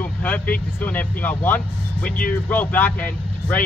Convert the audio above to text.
Doing perfect, it's doing everything I want. When you roll back and